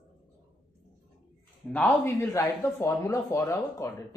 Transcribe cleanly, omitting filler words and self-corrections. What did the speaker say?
Now we will write the formula for our quadratic.